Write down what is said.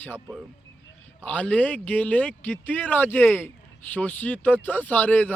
शाप. आले गेले किती राजे, शोषितच सारे.